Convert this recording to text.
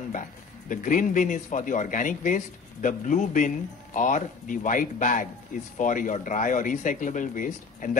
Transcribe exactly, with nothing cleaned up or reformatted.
Bag. The green bin is for the organic waste. The blue bin or the white bag is for your dry or recyclable waste, and the